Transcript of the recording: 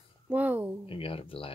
Whoa. I got a black.